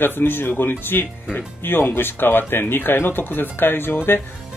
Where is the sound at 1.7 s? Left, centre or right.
Left.